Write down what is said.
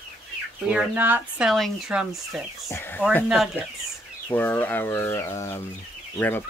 We are not selling drumsticks or nuggets. For our